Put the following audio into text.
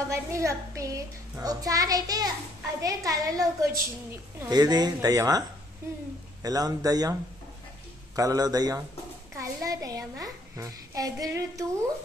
అవన్నీ చెప్పి ఒకసారి అయితే అదే కళలోకి వచ్చింది. ఏది దయ్యమా? ఎలా ఉంది దయ్యం? కలలో దయ్యం? కళ్ళ దయ్యమా ఎగురుతూ.